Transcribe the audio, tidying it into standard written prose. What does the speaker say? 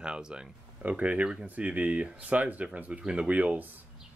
Housing. Okay, here we can see the size difference between the wheels.